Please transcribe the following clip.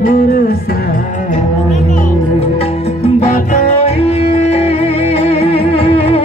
ଭରସା। ବାପ।